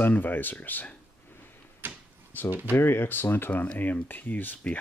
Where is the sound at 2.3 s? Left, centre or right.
Left.